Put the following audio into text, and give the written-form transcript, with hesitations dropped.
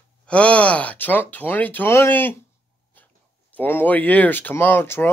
Trump 2020. 4 more years. Come on, Trump.